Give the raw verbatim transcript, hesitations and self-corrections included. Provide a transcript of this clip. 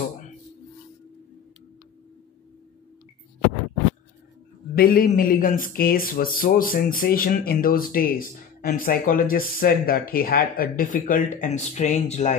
Billy Milligan's case was so sensational in those days, and psychologists said that he had a difficult and strange life.